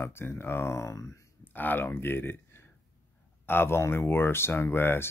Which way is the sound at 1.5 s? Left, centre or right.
Left.